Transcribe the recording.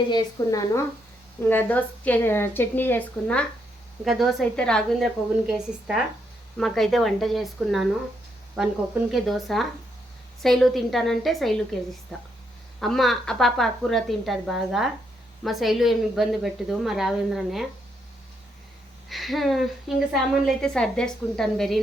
చేసుకున్నాను. ఇంకా దోశ చట్నీ చేసుకున్నా. ఇంకా దోశ అయితే రాఘవేంద్ర కొగునికి వేసిస్తా. మాకైతే వంట చేసుకున్నాను. వన్ కొక్కునికే దోశ. శైలు తింటానంటే శైలుకి వేసిస్తా. అమ్మ ఆ పాప కూర తింటుంది బాగా. మా శైలు ఏమి ఇబ్బంది పెట్టదు, మా రాఘవేంద్రనే. ఇంకా సామాన్లు అయితే సర్దేసుకుంటాను బెరీ.